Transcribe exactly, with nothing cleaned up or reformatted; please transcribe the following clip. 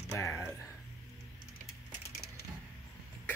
That.